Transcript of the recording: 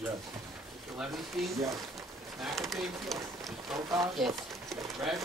Yes. Mr. Levinstein? Yes. Ms. McAfee? Yes. Ms. Prokop? Yes. Ms. Resch?